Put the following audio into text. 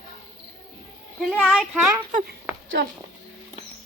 খেলে আয় খা, চল।